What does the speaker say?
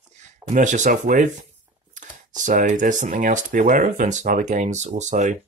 immerse yourself with. So there's something else to be aware of, and some other games also.